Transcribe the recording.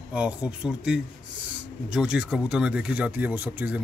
खूबसूरती, जो चीज़ कबूतर में देखी जाती है वो सब चीज़ें।